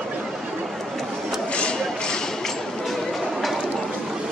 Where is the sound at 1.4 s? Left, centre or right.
Left.